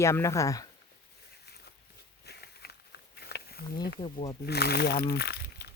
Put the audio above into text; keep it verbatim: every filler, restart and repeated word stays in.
ยมนะคะ อันนี้คือบวบเหลี่ยม